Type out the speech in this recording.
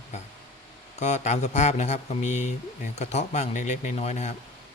บาท ก็ตามสภาพนะครับก็มีกระเทาะบ้างเล็กๆน้อยๆนะครับ